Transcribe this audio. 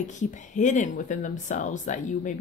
Keep hidden within themselves that you maybe